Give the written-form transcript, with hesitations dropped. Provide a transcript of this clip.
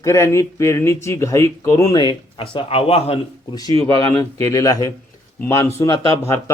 शेतकऱ्यांनी पेरणीची घाई करू नये असं आवाहन कृषी विभागानं केलेलं आहे. मान्सून आता भारतात.